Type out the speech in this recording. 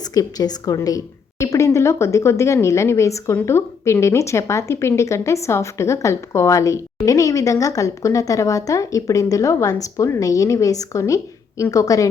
Skip చేసుకోండి. ఇప్పుడు ఇందులో కొద్ది కొద్దిగా నీళ్ళని వేసుకుంటూ పిండిని చపాతీ పిండి కంటే సాఫ్ట్గా కలుపుకోవాలి. పిండిని ఈ విధంగా కలుపుకున్న తర్వాత ఇప్పుడు ఇందులో 1 స్పూన్ నెయ్యిని వేసుకొని ఇంకొక 2